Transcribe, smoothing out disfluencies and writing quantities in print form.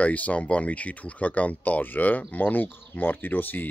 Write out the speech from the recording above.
Անվան միջի թուրքական տարրը, Մանուկ Մարտիրոսի։